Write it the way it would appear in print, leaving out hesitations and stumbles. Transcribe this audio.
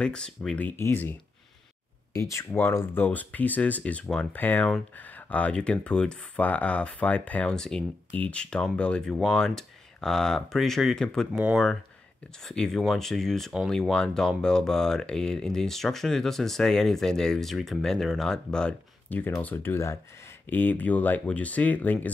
Clicks really easy. Each one of those pieces is 1 pound. You can put 5 pounds in each dumbbell if you want. Pretty sure you can put more if you want to use only one dumbbell, but in the instructions it doesn't say anything that is recommended or not, but you can also do that. If you like what you see, link is